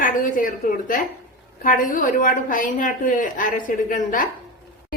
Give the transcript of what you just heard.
കടുക് ചേർത്ത് കൊടുത്തേ. കടുക് ഒരുപാട് ഫൈനായിട്ട് അരച്ചെടുക്കണ്ട.